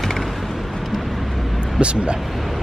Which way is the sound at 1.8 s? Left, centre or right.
Right.